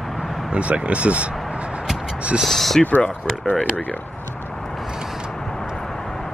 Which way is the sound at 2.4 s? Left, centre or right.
Centre.